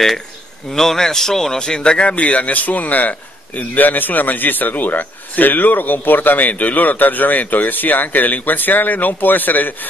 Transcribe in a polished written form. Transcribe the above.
Non sono sindacabili da nessuna magistratura. Sì. Cioè, il loro comportamento, il loro atteggiamento, che sia anche delinquenziale, non può essere